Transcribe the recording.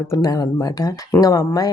ఆడుకున్నారనమాట. ఇంకా మా అమ్మాయి.